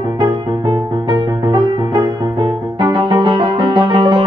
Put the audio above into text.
(no speech)